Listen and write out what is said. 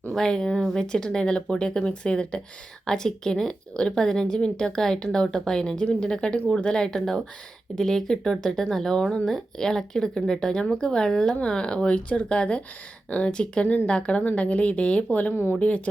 വെച്ചിട്ടുണ്ടായിരുന്നല്ലോ പൊടിയൊക്കെ മിക്സ് ചെയ്തിട്ട്, ആ ചിക്കന് ഒരു 15 മിനിറ്റൊക്കെ ആയിട്ടുണ്ടാവും കേട്ടോ. 15 മിനിറ്റിനെക്കാട്ടി കൂടുതലായിട്ടുണ്ടാവും. ഇതിലേക്ക് ഇട്ട് കൊടുത്തിട്ട് നല്ലോണം ഒന്ന് ഇളക്കിയെടുക്കുന്നുണ്ട് കേട്ടോ. നമുക്ക് വെള്ളം ഒഴിച്ചെടുക്കാതെ ചിക്കൻ ഉണ്ടാക്കണം എന്നുണ്ടെങ്കിൽ ഇതേപോലെ മൂടി വെച്ച്.